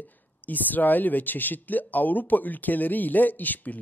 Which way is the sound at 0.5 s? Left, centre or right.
Left.